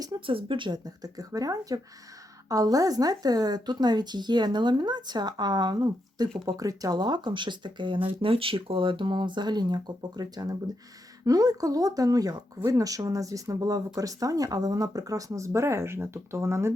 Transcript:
Ну, це з бюджетних таких варіантів. Але, знаєте, тут навіть є не ламінація, а, ну, типу покриття лаком, щось таке. Я навіть не очікувала, я думала, взагалі ніякого покриття не буде. Ну і колода, ну як, видно, що вона, звісно, була в використанні, але вона прекрасно збережена, тобто вона не